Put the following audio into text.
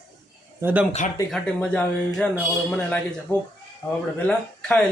એકદમ ખાટી ખાટી મજા આવે એવી છે ને. હવે મને લાગે છે ભૂખ, હવે આપણે પહેલાં ખાઈ.